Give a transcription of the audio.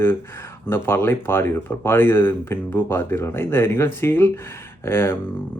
அந்த பாடலை பாடியிருப்பார். பாடியதன் பின்பு பார்த்தீர்கள்னா இந்த நிகழ்ச்சியில்.